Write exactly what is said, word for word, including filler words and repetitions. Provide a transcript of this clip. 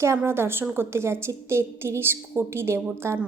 আমরা দর্শন করতে যাচ্ছি তেত্রিশ কোটি দেবতার।